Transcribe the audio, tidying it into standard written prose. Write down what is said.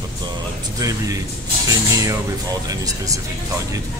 But today we came here without any specific target.